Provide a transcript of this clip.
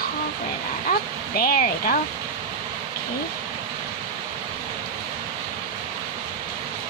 Cover that up. There you go. Okay.